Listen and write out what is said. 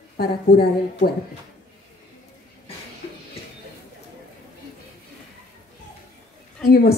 Para curar el cuerpo. Tan emocionante.